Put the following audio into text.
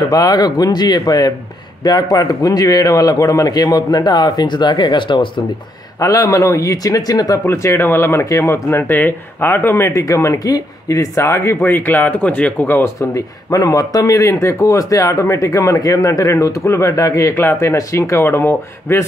బాగా గుంజి back part గుంజి వేయడం వల్ల కూడా మనకి ఏమవుతుందంటే హాఫ్ ఇంచ్ దాకా ఎగస్ట్రా వస్తుంది. అలా మనం ఈ చిన్న చిన్న తప్పులు చేయడం వల్ల మనకేమవుతుందంటే ఆటోమేటిక్గా మనకి ఇది సాగిపోయి క్లాత్ కొంచెం ఎక్కువగా వస్తుంది. మనం మొత్తం మీద ఇంత ఎక్కువ వస్తే ఆటోమేటిక్గా మనకి ఏంటంటే రెండు ఉతుకులు పడ్డాక ఏ క్లాత్ అయినా షింక్ అవ్వడము,